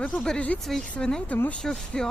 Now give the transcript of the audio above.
Ви побережіть своїх свиней, тому що.